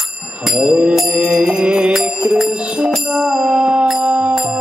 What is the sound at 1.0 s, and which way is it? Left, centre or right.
Music, centre.